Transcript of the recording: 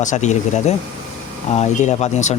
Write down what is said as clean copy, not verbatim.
வசதி இருக்கிறது. இதில் பார்த்தீங்கன்னா.